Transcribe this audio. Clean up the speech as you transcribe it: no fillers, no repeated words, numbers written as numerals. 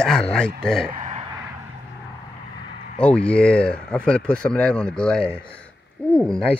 I like that. Oh yeah, I'm finna put some of that on the glass. Ooh, nice.